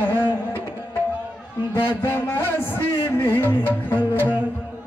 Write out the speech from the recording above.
बदमाशी लिखल बा।